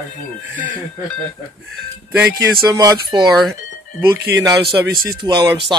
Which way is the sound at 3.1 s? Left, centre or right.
Right.